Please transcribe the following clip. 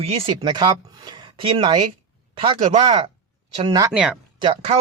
U20 นะครับ ทีมไหนถ้าเกิดว่าชนะเนี่ยจะเข้า